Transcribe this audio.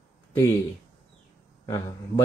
ตี้